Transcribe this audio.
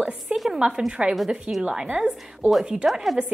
A second muffin tray with a few liners, or if you don't have a